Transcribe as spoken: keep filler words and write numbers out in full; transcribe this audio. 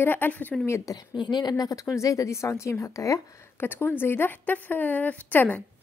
ألف وثمنمية درهم، يعني لأنها كتكون زايدة des centimes هكايا، كتكون زايدة حتى في, في الثمن.